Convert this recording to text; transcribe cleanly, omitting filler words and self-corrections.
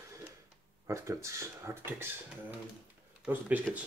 Hardkeks. Hardkeks. Those are biscuits.